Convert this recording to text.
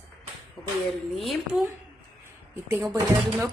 O banheiro limpo. E tem o banheiro do meu